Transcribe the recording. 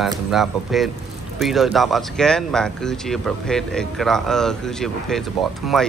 សម្រាប់ប្រភេទ210អត់ scan បាទគឺជាប្រភេទអេក្រង់គឺជាប្រភេទសំបកថ្មី។